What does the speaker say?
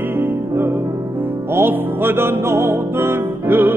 En fredonnant de vieux.